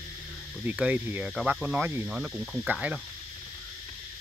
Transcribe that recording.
Bởi vì cây thì các bác có nói gì nó cũng không cãi đâu.